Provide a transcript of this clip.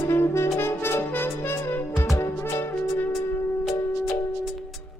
(no speech)